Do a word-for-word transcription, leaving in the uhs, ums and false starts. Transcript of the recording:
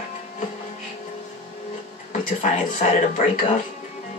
We two finally decided to break up.